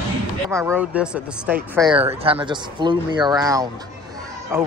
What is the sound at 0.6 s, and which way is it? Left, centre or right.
Speech, centre.